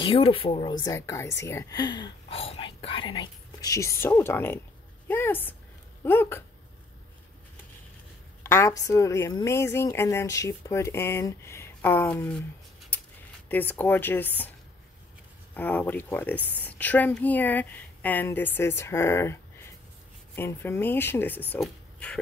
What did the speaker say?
Beautiful rosette, guys, here. Oh my God, and she sewed on it. Yes, look. Absolutely amazing. And then she put in this gorgeous, what do you call this, trim here. And this is her information. This is so pretty.